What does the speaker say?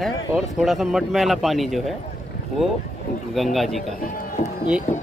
है और थोड़ा सा मटमैला पानी जो है वो गंगा जी का है। ये।